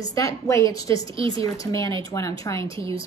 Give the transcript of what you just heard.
That way it's just easier to manage when I'm trying to use